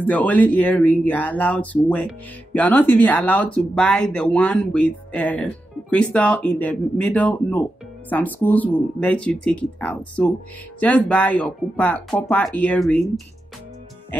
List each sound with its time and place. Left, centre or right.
0.0 s speech: centre